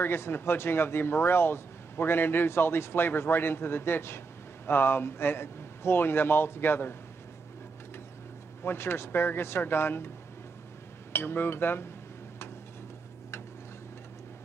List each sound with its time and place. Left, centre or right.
0.0 s speech: left
8.6 s speech: left
11.1 s speech: left